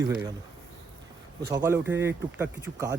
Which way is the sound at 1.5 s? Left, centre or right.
Centre.